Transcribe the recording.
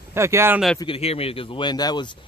Okay, I don't know if you could hear me because of the wind. That was